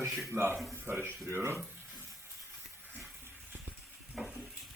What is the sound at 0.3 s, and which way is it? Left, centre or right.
Speech, right.